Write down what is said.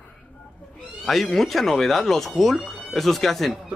Hay mucha novedad, los Hulk, esos que hacen.